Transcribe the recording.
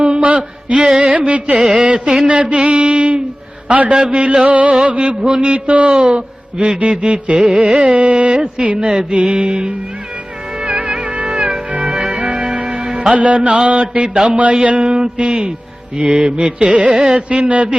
ఏమి చేసినది? అడవిలో విభునితో విడిది చేసినది. అలనాటి దమయంతి ఏమి చేసినది?